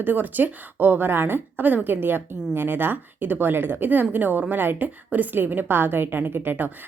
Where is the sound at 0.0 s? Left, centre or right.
Right.